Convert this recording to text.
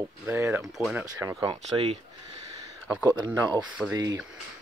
There that I'm pointing at, this camera can't see. I've got the nut off for the